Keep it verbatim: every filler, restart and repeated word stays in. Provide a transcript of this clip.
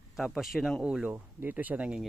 Tapos yun ang ulo, dito siya nangingitlog.